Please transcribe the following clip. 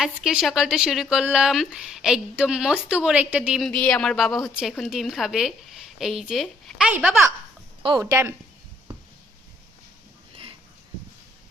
আজকের সকালটা শুরু করলাম একদম মস্ত বড় একটা ডিম দিয়ে। আমার বাবা হচ্ছে এখন ডিম খাবে। এই যে, এই বাবা, ও ড্যাম।